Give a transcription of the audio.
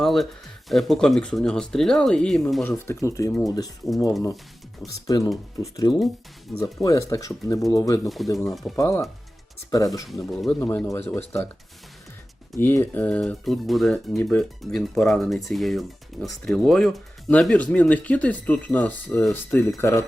Але по коміксу в нього стріляли, і ми можемо втикнути йому десь умовно в спину ту стрілу за пояс, так, щоб не було видно, куди вона попала. Спереду, щоб не було видно, маю на увазі ось так. І тут буде, ніби він поранений цією стрілою. Набір змінних китиць тут у нас в стилі карате.